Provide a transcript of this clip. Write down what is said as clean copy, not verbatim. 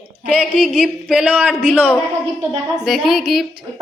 কে কি গিফট পেলো আর দিলো? দেখা, গিফটটা দেখা। দেখি গিফট।